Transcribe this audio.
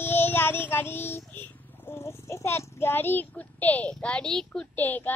ये जा रही गाड़ी, उसके साथ गाड़ी कुत्ते, गाड़ी कुत्ते।